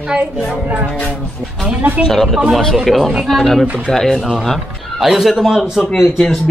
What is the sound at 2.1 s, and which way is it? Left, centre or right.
A man's voice, centre.